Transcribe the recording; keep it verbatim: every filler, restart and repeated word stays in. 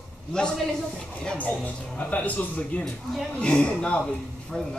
Let's, Yeah, I thought this was the beginning. Nah, but further.